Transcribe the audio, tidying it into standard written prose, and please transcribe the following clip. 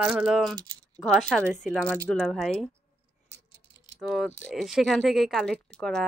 আর হলো ঘর সাজাইছিল আমার দুলা ভাই, তো সেখান থেকেই কালেক্ট করা।